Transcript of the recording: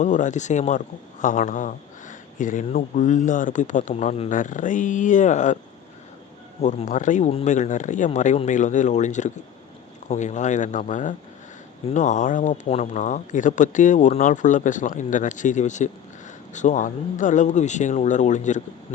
ஒரு அதிசயமாக இருக்கும். ஆனால் இதில் இன்னும் உள்ளார போய் பார்த்தோம்னா நிறைய ஒரு மறை உண்மைகள், நிறைய மறை உண்மைகள் வந்து இதில் ஒளிஞ்சிருக்கு. ஓகேங்களா? இதை நம்ம இன்னும் ஆழமாக போனோம்னா இதை பற்றியே ஒரு நாள் ஃபுல்லாக பேசலாம் இந்த நற்செய்தியை வச்சு. ஸோ அந்த அளவுக்கு விஷயங்கள் உள்ளார ஒளிஞ்சிருக்கு.